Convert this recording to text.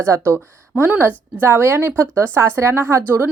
जातो. म्हणूनच जावयाने फक्त सासऱ्यांना हात जोडून.